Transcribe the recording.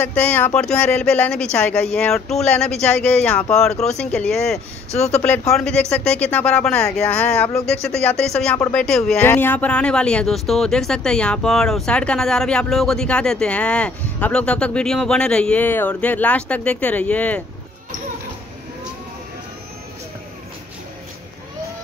सकते हैं यहाँ पर जो है रेलवे लाइनें बिछाई गई हैं और 2 लाइनें बिछाई गई है यहाँ पर क्रॉसिंग के लिए। तो दोस्तों प्लेटफॉर्म भी देख सकते हैं कितना बड़ा बनाया गया है। आप लोग देख सकते हैं यात्री सब यहाँ पर बैठे हुए हैं। ट्रेन यहाँ पर आने वाली है दोस्तों, देख सकते हैं यहाँ पर। और साइड का नज़ारा भी आप लोगों को दिखा देते हैं। आप लोग तब तक वीडियो में बने रहिए और लास्ट तक देखते रहिए।